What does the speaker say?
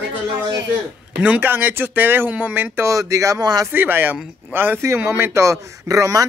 ¿Qué le va a decir? ¿Nunca han hecho ustedes un momento, digamos así, vayan, así un momento romántico?